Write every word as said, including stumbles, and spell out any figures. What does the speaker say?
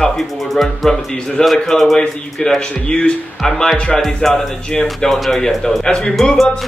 How people would run, run with these. There's other colorways that you could actually use. I might try these out in the gym, don't know yet though. As we move up to